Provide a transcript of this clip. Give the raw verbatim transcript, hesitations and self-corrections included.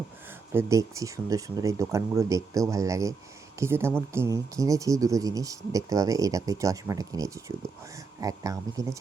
তো দেখছি সুন্দর সুন্দর এই দোকানগুলো দেখতেও ভালো লাগে। কিছু তেমন কিনি কিনেছি দুটো জিনিস দেখতে পাবে। এই দেখো, এই চশমাটা কিনেছি শুধু, একটা আমি কিনেছি।